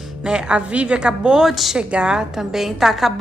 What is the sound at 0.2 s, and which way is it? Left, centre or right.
A woman's voice, centre.